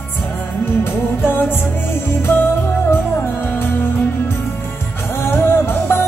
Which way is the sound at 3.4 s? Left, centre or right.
Left.